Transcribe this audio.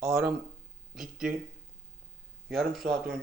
Ağrım gitti. Yarım saat önce.